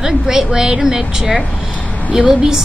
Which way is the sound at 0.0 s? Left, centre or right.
Centre.